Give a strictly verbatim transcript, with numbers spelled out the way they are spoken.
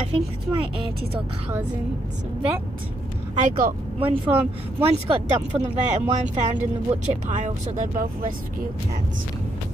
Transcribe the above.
I think it's my auntie's or cousin's vet. I got one from, one's got dumped from the vet and one found in the woodchip pile, so they're both rescue cats.